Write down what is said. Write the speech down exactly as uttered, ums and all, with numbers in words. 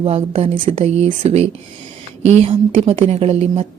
ವಾಗ್ದಾನಿಸಿದ ಯೇಸುವೆ, ಈ ಅಂತಿಮ ದಿನಗಳಲ್ಲಿ.